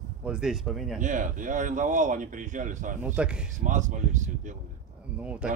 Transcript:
Вот здесь поменять. Нет, я арендовал, они приезжали сами. Ну так. Смазывали все, делали. Ну так.